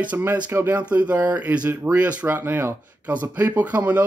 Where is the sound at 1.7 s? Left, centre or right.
Right.